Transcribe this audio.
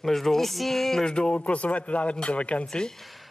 Между класовете, да, летните ваканции.